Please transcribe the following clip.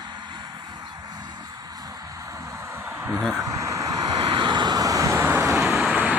นี่ฮะ